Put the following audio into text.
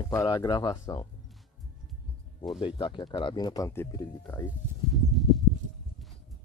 Parar a gravação. Vou deitar aqui a carabina para não ter perigo de cair.